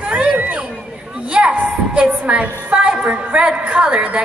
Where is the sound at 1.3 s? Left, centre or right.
Right.